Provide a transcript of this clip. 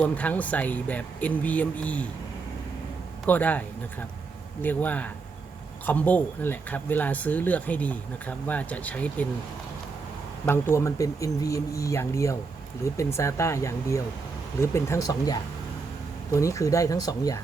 วมทั้งใส่แบบ NVMe ก็ได้นะครับ เรียกว่า combo นั่นแหละครับ เวลาซื้อเลือกให้ดีนะครับ ว่าจะใช้เป็น บางตัวมันเป็น NVMe อย่างเดียว หรือเป็น SATA อย่างเดียว หรือเป็นทั้งสองอย่าง ตัวนี้คือได้ทั้งสองอย่าง